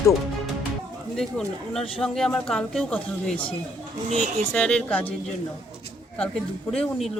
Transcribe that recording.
দেখুন, ওনার সঙ্গে আমার কালকেও কথা হয়েছে। উনি এসআইআরের কাজের জন্য কালকে দুপুরে উনি।